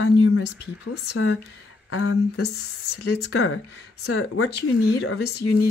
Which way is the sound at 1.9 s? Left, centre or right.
Left.